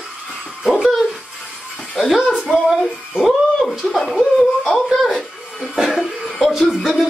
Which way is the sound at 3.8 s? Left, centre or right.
Centre.